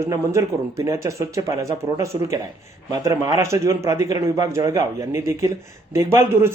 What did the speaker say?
योजना मंजूर करून पिण्याच्या स्वच्छ पाण्याचा पुरवठा सुरू केला आहे. मात्र महाराष्ट्र जीवन प्राधिकरण विभाग जळगाव यांनी देखील देखभाल दुरुस्ती.